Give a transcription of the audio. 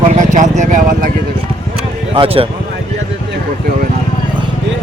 করবে, চার্জ দেবে, আবার লাগিয়ে দেবে। আচ্ছা। কিছু করতে হবে না।